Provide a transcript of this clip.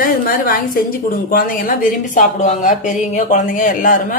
இது மாதிரி வாங்கி செஞ்சு கொடுங்க. குழந்தைங்க எல்லாம் விரும்பி சாப்பிடுவாங்க. பெரியவங்க குழந்தைங்க எல்லாருமே.